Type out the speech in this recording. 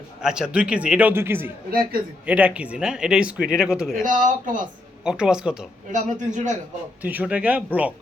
আচ্ছা, 2 কেজি, এটাও 2 কেজি। এটা 1 কেজি। এটা 1 কেজি না? এটা স্কুইড, এটা কত করে? এটা অক্টোপাস। অক্টোপাস কত? এটা আপনার 300 টাকা বলো। 300 টাকা ব্লক।